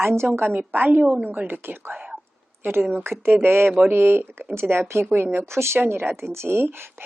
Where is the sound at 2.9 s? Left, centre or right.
Right.